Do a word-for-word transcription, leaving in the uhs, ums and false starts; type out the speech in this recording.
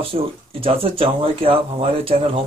आपसे इजाज़त चाहूँगा कि आप हमारे चैनल होम।